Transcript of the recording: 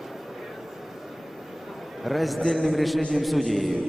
Раздельным решением судей.